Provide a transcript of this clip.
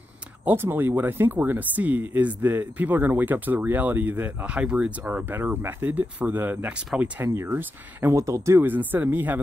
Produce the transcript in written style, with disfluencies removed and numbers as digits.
Ultimately, what I think we're going to see is that people are going to wake up to the reality that hybrids are a better method for the next probably 10 years. And what they'll do is instead of me having